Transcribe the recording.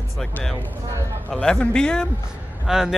It's like now 11 p.m. And